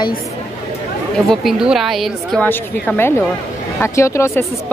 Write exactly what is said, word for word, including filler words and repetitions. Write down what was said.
Mas eu vou pendurar eles, que eu acho que fica melhor. Aqui eu trouxe esses